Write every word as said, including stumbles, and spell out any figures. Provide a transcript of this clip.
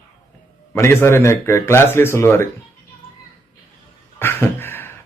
மணிகர் sir என்ன கிளாஸ்லேயே சொல்லுவார்.